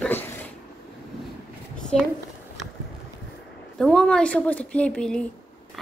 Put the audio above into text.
Then what am I supposed to play, Billy?